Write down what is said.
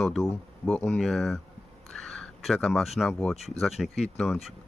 Miodu, bo u mnie czekam aż nawłoć zacznie kwitnąć.